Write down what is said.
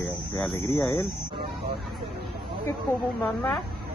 De alegría él. Que como mamá.